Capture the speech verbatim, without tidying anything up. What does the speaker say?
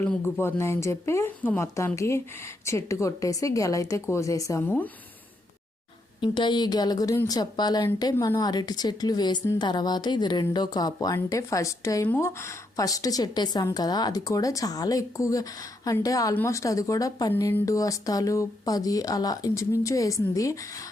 ముగ్గిపోతున్నాయని చెప్పి మొత్తానికి చెట్టు కొట్టేసి గెల అయితే కోసేసాము. ఇంకా ఈ గెల గురించి చెప్పాలంటే మనం అరటి చెట్లు వేసిన తర్వాత ఇది రెండో కాపు. అంటే first time first చెట్టు వేసాం కదా, అది కూడా చాలా ఎక్కువగా, అంటే ఆల్మోస్ట్ అది కూడా పన్నెండు బస్తాలు పది అలా ఇంచుమించు వేసింది.